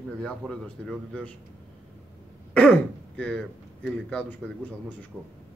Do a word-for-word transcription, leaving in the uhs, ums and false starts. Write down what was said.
Με διάφορες δραστηριότητες και υλικά τους παιδικούς σταθμούς της ΚΟ.